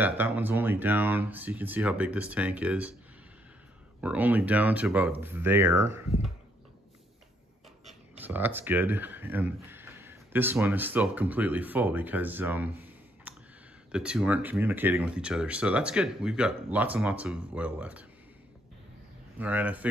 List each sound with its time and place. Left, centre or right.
0.0 s speech: centre
4.0 s speech: centre
7.8 s speech: centre
19.3 s speech: centre